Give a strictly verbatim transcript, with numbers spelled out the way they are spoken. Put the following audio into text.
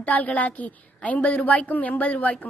முட்டாள்களாக்கி ஐம்பது ரூபாய்க்கும் எண்பது ரூபாய்க்கும்.